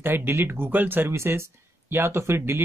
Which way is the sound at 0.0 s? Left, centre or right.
Right.